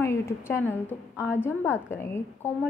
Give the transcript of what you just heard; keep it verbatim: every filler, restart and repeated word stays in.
My YouTube channel. तो आज हम बात करेंगे कोमल।